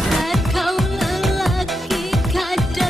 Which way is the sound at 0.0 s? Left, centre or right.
Centre.